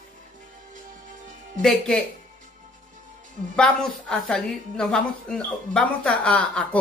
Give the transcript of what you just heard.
De que vamos a salir, nos vamos a